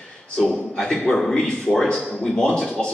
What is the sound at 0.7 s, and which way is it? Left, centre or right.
Speech, centre.